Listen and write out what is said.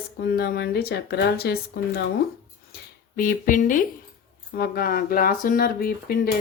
చేసుకుందామండి, చక్రాలు చేసుకుందాము. బియ్యపిండి ఒక గ్లాసున్నర బియ్యపిండి.